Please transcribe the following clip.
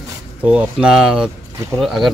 तो अपना त्रिपुरा अगर।